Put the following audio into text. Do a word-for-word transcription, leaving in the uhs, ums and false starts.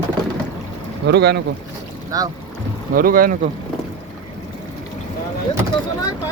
भरू काय नको? लाव. भरू काय नको? तसं नाही.